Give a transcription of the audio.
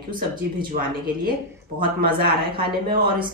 सब्जी भिजवाने के लिए, बहुत मज़ा आ रहा है खाने में। और इस